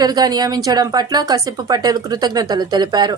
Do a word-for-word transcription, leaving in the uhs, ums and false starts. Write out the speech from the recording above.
గా నియమించడం పట్ల కసిప్ పటేల్ కృతజ్ఞతలు తెలిపారు.